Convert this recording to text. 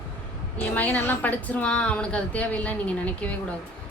என் மகன் நல்லா படிச்சிருவான், அவனுக்கு அது தேவையில்லைன்னு நீங்கள் நினைக்கவே கூடாது.